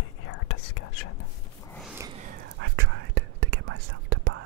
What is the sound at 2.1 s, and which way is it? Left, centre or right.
Whispering, right.